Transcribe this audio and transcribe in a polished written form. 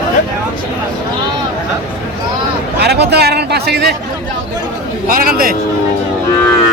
আরে কত? আর 5 টাকা দে, আর দে।